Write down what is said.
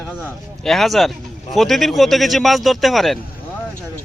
1000। প্রতিদিন কত কেজি মাছ ধরতে পারেন?